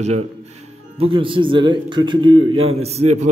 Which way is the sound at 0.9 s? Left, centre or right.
Right.